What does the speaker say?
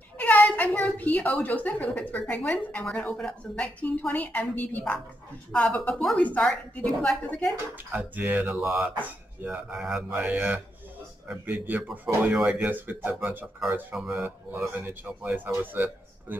Hey guys, I'm here with P.O. Joseph for the Pittsburgh Penguins, and we're going to open up some 1920 MVP packs. But before we start, did you collect as a kid? I did a lot. Yeah, I had my big portfolio, I guess, with a bunch of cards from a lot of NHL players. I was putting